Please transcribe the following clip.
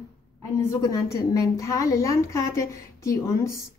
Eine sogenannte mentale Landkarte, die uns